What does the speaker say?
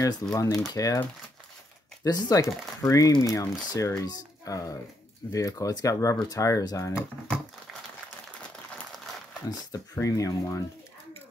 Here's the London cab. This is like a premium series vehicle. It's got rubber tires on it. This is the premium one.